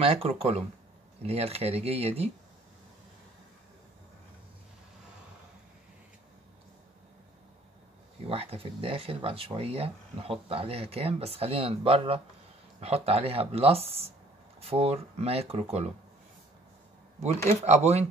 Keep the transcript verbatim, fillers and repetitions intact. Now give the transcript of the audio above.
Micro coulomb اللي هي الخارجية دي. في واحدة في الداخل بعد شوية نحط عليها كام، بس خلينا بره نحط عليها plus four micro coulomb. بيقول if a point.